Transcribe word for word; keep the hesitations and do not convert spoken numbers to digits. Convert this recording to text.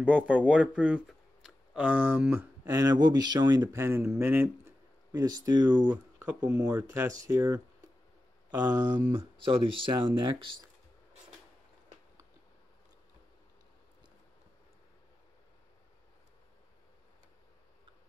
Both are waterproof. Um, and I will be showing the pen in a minute. Let me just do a couple more tests here. Um, so I'll do sound next.